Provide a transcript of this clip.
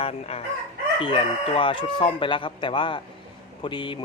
เปลี่ยนตัวชุดซ่อมไปแล้วครับ แต่ว่า พอดี